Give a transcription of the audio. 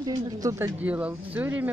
Что-то делал. Все время.